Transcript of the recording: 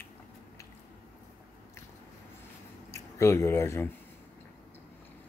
Really good, actually.